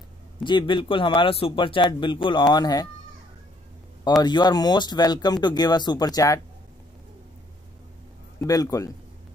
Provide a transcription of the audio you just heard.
जी बिल्कुल, हमारा super chat बिल्कुल ऑन है और you are most welcome to give a super chat. बिल्कुल।